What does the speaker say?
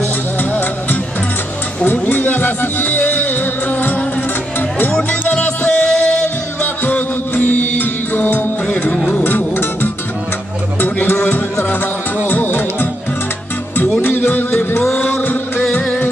Unida la sierra, unida la selva contigo, Perú. Unido el trabajo, unido el deporte.